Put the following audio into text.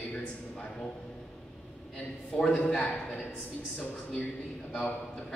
Favorites in the Bible, and for the fact that it speaks so clearly about the